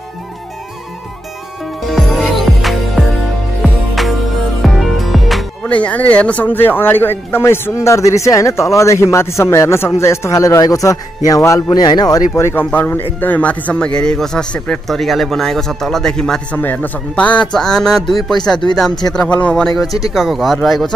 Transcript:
तपाईँले यहाँनिर हेर्न सक्नुहुन्छ यो अगाडिको एकदमै सुन्दर दृश्य हैन, तलदेखि माथिसम्म हेर्न सक्नुहुन्छ यस्तो खाले रहेको छ। यहाँ वाल पनि हैन, वरिपरि कम्पाउन्ड पनि एकदमै माथिसम्म घेरिएको छ, सेपरेट तरिकाले बनाएको छ। तलदेखि माथिसम्म हेर्न सक्नुहुन्छ। 5 आना 2 पैसा 2 दाम क्षेत्रफलमा बनेको चिटिक्कको घर रहेको छ।